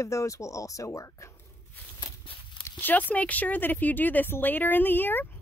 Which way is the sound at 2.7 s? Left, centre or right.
Left.